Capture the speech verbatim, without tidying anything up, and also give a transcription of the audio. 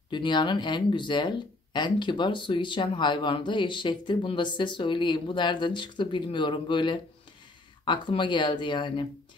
Dünyanın en güzel, en kibar su içen hayvanı da eşektir. Bunu da size söyleyeyim. Bu nereden çıktı bilmiyorum. Böyle aklıma geldi yani.